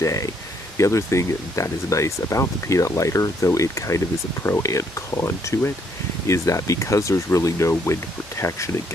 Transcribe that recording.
Day. The other thing that is nice about the Peanut Lighter, though it kind of is a pro and con to it, is that because there's really no wind protection